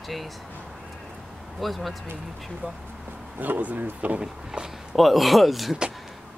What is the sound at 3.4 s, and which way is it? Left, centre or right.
Speech, right.